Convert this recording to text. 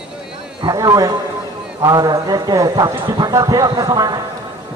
खड़े हुए और एक चर्चित डिफेंडर थे अपने समय में।